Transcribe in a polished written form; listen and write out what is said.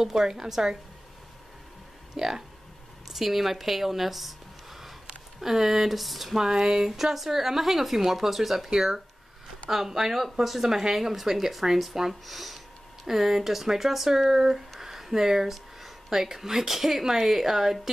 Blurry. I'm sorry. Yeah. See me, my paleness. And just my dresser. I'm gonna hang a few more posters up here. I know what posters I'm gonna hang. I'm just waiting to get frames for them. And just my dresser. There's like my